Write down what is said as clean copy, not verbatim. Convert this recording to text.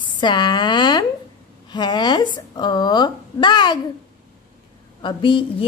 Sam has a bag. अभी ये।